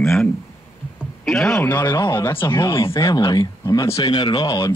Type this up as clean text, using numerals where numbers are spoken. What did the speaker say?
That. No, not at all. That's a holy family. I'm not saying that at all. I'm